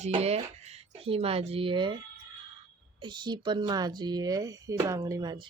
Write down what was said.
आहे, ही माझी आहे, ही पण माझी आहे, ही बांगडी माझी.